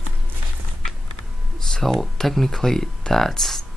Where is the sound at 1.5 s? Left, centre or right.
Centre.